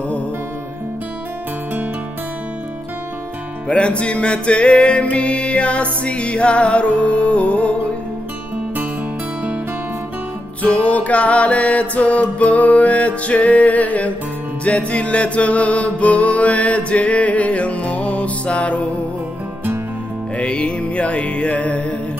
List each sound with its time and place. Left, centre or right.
3.6 s music: left
10.6 s music: left
20.3 s music: left